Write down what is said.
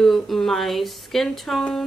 My skin tone.